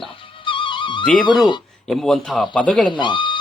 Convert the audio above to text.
ದೇವರು ಎಂಬುವಂತಹ ಪದಗಳನ್ನು.